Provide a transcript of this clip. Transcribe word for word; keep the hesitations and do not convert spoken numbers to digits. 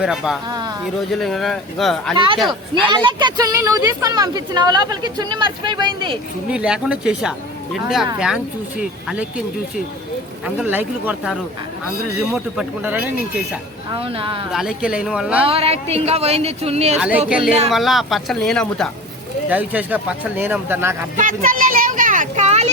అబ్బా. ఈ రోజుల్లో ఇగో అలేఖ్య కాదు, నీ అలెక్క చున్ని నువ్వు తీసుకొని పంపించినావు లోపలికి, చున్ని మర్చిపోయి పోయింది. చున్నీ లేకుండా చేశా. ఏంటి ఆ ఫ్యాన్ చూసి అలెక్కిని చూసి అందరూ లైకులు కొడతారు, అందరూ రిమోట్ పట్టుకుంటారని నేను చేశా. అవునా? ఇప్పుడు అలేఖ్య లేని వల్ల ఓవర్ యాక్టింగ్ గా పోయింది చున్ని అలేఖ్య లేని వల్ల ఆ పచ్చలు నేను అమ్ముతా, దయచేసిగా పచ్చలు నేను అమ్ముతా. నాకు అబ్జెక్ట్ పచ్చళ్ళే లేవుగా ఖాళీ.